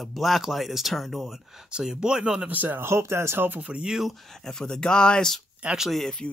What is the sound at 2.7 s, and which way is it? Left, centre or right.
Speech, right.